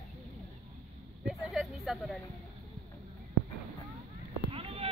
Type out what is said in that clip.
Myslím, že z místa to daný.